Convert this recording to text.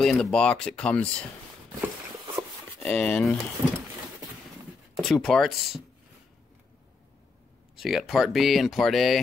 In the box, it comes in two parts. So you got part B and part A.